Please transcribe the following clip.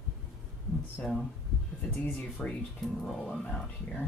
And so if it's easier for you, you can roll them out here.